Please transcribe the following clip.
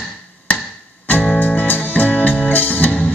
(no speech)